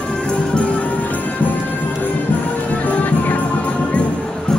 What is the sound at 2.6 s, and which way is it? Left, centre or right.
Music, left.